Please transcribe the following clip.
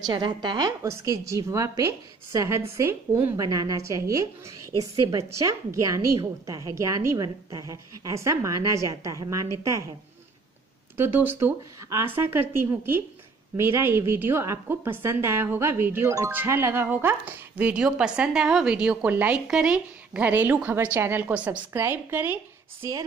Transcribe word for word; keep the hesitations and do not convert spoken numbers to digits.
बच्चा रहता है उसके जिह्वा पे शहद से ओम बनाना चाहिए। इससे बच्चा ज्ञानी होता है, ज्ञानी बनता है, ऐसा माना जाता है, मान्यता है। तो दोस्तों, आशा करती हूँ कि मेरा ये वीडियो आपको पसंद आया होगा, वीडियो अच्छा लगा होगा। वीडियो पसंद आया हो वीडियो को लाइक करें, घरेलू खबर चैनल को सब्सक्राइब करें, शेयर।